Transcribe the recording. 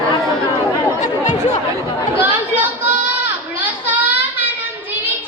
ગામ લોકો, સાંભળો છો? માનમ જીવી.